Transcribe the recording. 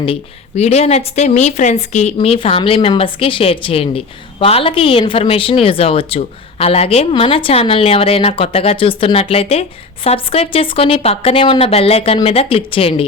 Video నచ్చితే మీ ఫ్రెండ్స్కి, మీ family మెంబర్స్కి షేర్ చేయండి. వాళ్ళకి ఈ ఇన్ఫర్మేషన్ యూజ్ అవ్వచ్చు. అలాగే మన ఛానల్ని ఎవరైనా కొత్తగా చూస్తున్నట్లయితే సబ్స్క్రైబ్ చేసుకొని పక్కనే ఉన్న బెల్ ఐకాన్ మీద క్లిక్ చేయండి.